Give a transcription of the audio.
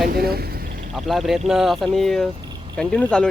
Continue आपला प्रयत्न असा मी कंटिन्यू चालू.